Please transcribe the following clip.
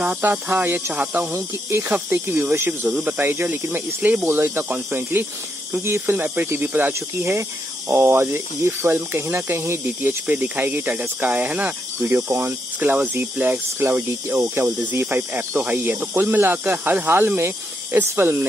चाहता था या चाहता हूँ कि एक हफ्ते की व्यूवरशिप ज़रूर बताई जाए, लेकिन मैं इसलिए बोल रहा हूँ इतना कॉन्फिडेंटली क्योंकि ये फिल्म एप्पल TV पर आ चुकी है और ये फिल्म कहीं ना कहीं DTH पे दिखाई गई, टाटा स्काई है ना, वीडियोकॉन, इसके अलावा जी प्लेक्स, इसके अलावा क्या बोलते हैं, ZEE5 app तो है ही है। तो कुल मिलाकर हर हाल में इस फिल्म ने